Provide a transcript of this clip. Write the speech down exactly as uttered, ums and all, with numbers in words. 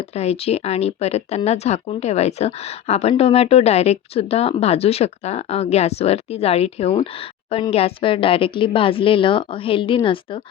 राहायची आणि परत त्यांना झाकून ठेवायचं. आपण टोमॅटो डायरेक्टसुद्धा भाजू शकता गॅसवरती जाळी ठेवून, पण गॅसवर डायरेक्टली भाजलेलं हेल्दी नसतं.